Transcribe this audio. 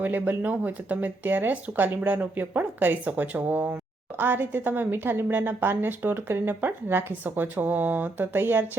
Available ન હોય તો તમે ત્યારે સૂકા લીમડાનો ઉપયોગ પણ કરી શકો છો. આ રીતે તમે મીઠા લીમડાના પાનને સ્ટોર કરીને પણ રાખી શકો છો. તો તૈયાર છે.